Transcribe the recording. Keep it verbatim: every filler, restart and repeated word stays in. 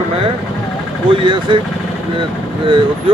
में कोई ऐसे उद्योग।